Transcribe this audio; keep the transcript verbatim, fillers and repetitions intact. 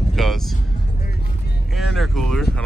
Because, and they're cooler. I don't